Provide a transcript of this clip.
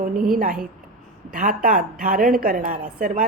दोन्हीही नाहीत. धाता धारण करणारा, सर्वांना.